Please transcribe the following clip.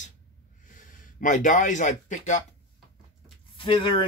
My dies I pick up thither.